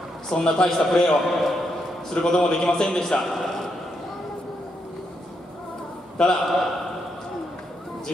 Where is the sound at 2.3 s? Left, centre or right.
Left.